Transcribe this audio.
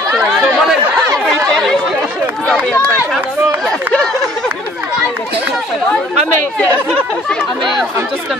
3:30. I'll be at the bakehouse. Yeah. I mean, yeah. I mean, I'm just gonna.